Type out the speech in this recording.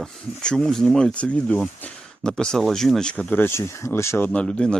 Чому знімаю це відео? Написала жіночка, до речі, лише одна людина.